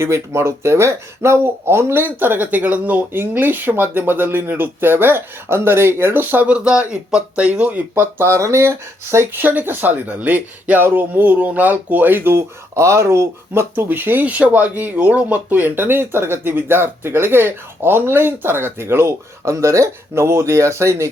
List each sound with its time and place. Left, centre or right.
0.0 s speech: right